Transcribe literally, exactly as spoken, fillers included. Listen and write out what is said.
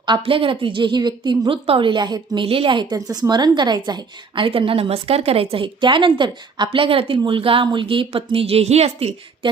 आपल्या घरातील जेही व्यक्ती मृत पावलेले आहेत, मेलेले आहेत, त्यांचं स्मरण करायचं आहे आणि त्यांना नमस्कार करायचा आहे. त्यानंतर आपल्या घरातील मुलगा, मुलगी, पत्नी जेही असतील त्या.